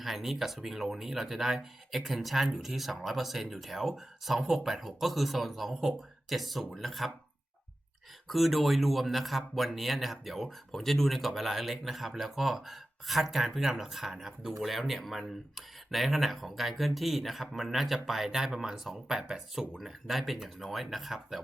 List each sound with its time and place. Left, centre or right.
0.0 s speech: centre
8.3 s speech: centre